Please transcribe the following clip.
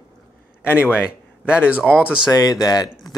Anyway, that is all to say that